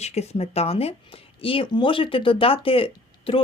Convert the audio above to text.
Сметани і можете додати.